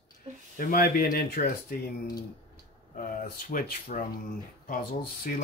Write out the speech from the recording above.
It might be an interesting switch from puzzles. See,